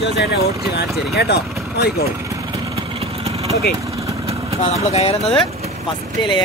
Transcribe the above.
ചേട്ടനെ ഓടിച്ച് കാണിച്ചു തരും കേട്ടോ, നോക്കിക്കോളൂ. ഓക്കെ, അപ്പോൾ നമ്മൾ കയറുന്നത് ഫസ്റ്റ്.